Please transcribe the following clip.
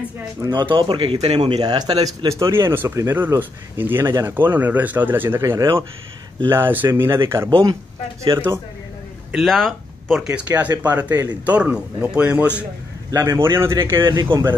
No todo, porque aquí tenemos, mira, hasta la historia de nuestros primeros, los indígenas Yanacona, los negros esclavos de la hacienda Cañaveral, las minas de carbón, ¿cierto? Porque es que hace parte del entorno, no podemos, la memoria no tiene que ver ni con